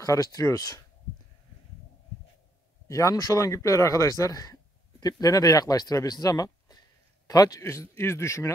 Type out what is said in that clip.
karıştırıyoruz. Yanmış olan gübreler arkadaşlar diplerine de yaklaştırabilirsiniz ama taç iz düşümünü.